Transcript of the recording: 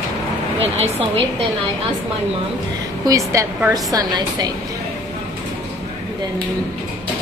When I saw it, then I asked my mom, "Who is that person?" I said. Then.